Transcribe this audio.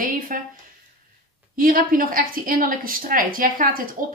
Leven. Hier heb je nog echt die innerlijke strijd. Jij gaat dit op.